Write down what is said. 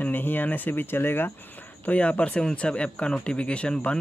नहीं आने से भी चलेगा। तो यहाँ पर से उन सब ऐप का नोटिफिकेशन बंद।